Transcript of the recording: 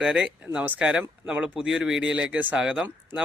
കൂട്ടുകാരെ നമസ്കാരം. നമ്മൾ പുതിയൊരു വീഡിയോയിലേക്ക് സ്വാഗതം.